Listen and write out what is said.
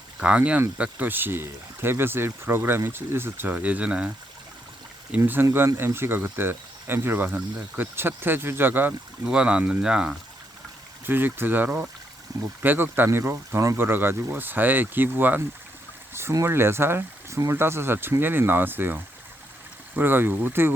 강연 백도씨 KBS 1 프로그램이 있었죠. 예전에 임성근 MC가 그때 MC를 봤었는데 그 첫 해 주자가 누가 나왔느냐, 주식 투자로 뭐 100억 단위로 돈을 벌어가지고 사회에 기부한 24살, 25살 청년이 나왔어요. 그래가지고 어떻게